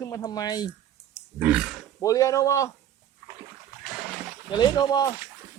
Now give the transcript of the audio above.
ขึ้นมาทำไม โบเลีย no more อย่าลี no more.